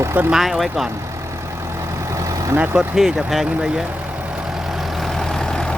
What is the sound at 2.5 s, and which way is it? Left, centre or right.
Speech, centre.